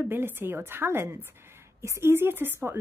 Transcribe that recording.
Ability or talent. It's easier to spot